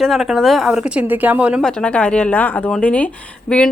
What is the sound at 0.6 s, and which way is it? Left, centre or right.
Speech, centre.